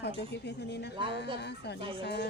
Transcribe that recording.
ขอจบคลิปเพียงเท่านี้นะคะ สวัสดีค่ะ